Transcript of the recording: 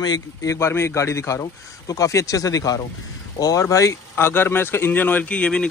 मैं एक बार में एक गाड़ी दिखा रहा हूँ तो काफ़ी अच्छे से दिखा रहा हूँ। और भाई अगर मैं इसका इंजन ऑयल की ये भी।